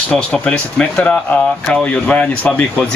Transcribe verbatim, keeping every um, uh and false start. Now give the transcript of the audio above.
sto do sto pedeset metara, a kao i odvajanje slabijih od